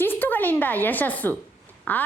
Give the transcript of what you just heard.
ಶಿಸ್ತುಗಳಿಂದ ಯಶಸ್ಸು.